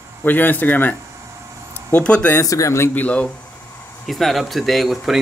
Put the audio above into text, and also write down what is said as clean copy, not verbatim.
Where's your Instagram at? We'll put the Instagram link below. He's not up to date with putting